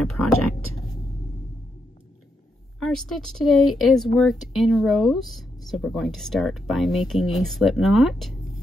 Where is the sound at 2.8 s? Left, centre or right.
Centre.